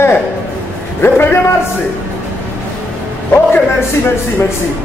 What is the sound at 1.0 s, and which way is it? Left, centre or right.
Speech, left.